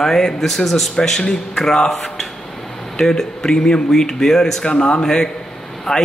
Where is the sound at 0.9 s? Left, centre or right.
Centre.